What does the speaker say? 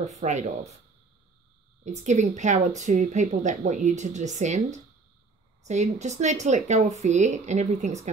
Afraid of. It's giving power to people that want you to descend. So you just need to let go of fear and everything's going